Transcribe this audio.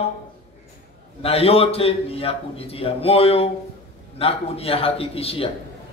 Na yote ni ya kunitia moyo na kunihakikishia.